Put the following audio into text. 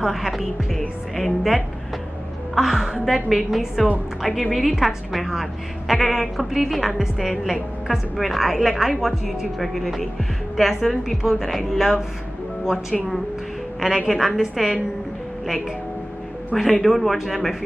Her happy place, and that made me so, like, it really touched my heart. Like, I completely understand, like, because when I watch YouTube regularly, there are certain people that I love watching, and I can understand, like, when I don't watch them, I feel